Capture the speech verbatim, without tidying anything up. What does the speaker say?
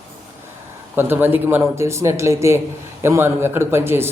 కొంతమందికి మనం తెలిసినట్లయితే, ఏమ్మా నువ్వు ఎక్కడికి పనిచేసి.